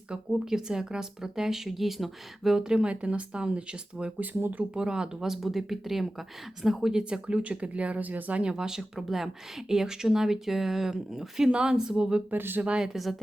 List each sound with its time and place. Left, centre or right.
0.3 s speech: centre
2.8 s speech: right
4.2 s speech: right
4.7 s speech: right
7.0 s speech: right
8.4 s speech: right
11.5 s speech: right
12.3 s speech: right
12.8 s speech: centre